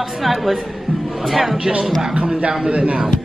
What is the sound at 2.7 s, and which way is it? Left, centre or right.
Speech, right.